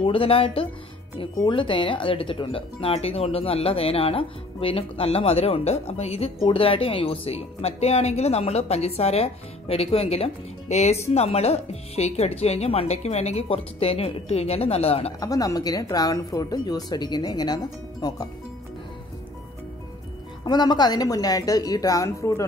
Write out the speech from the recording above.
കൂടുതൽ തേൻ അതെടുത്തിട്ടുണ്ട്. നാട്ടിൽ നിന്ന് കൊണ്ടുവന്ന നല്ല തേനാണ്. അപ്പോൾ ഇതിന് നല്ല മധുരമുണ്ട്. അപ്പോൾ ഇത് കൂടുതലായിട്ട് ഞാൻ യൂസ് ചെയ്യും. മറ്റേ ആണെങ്കിൽ നമ്മൾ പഞ്ചസാര എടുക്കുമെങ്കിലും ലേശം നമ്മൾ ഷേക്ക് അടിച്ചു കഴിഞ്ഞാൽ മണ്ടയ്ക്ക് വേണമെങ്കിൽ കുറച്ച് തേൻ ഇട്ട് കഴിഞ്ഞാൽ നല്ലതാണ്. അപ്പോൾ നമുക്കിനി dragon fruit juice അടിക്കുന്നത് എങ്ങനെയാണെന്ന് നോക്കാം. അപ്പോൾ നമുക്കതിന് മുന്നായിട്ട് ഈ ഡ്രാഗൺ ഫ്രൂട്ട്